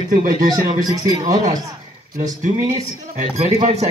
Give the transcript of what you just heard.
2 by jersey number 16, Oras. Last 2 minutes and 25 seconds.